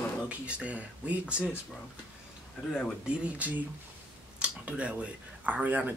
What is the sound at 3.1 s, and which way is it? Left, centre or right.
Speech, centre.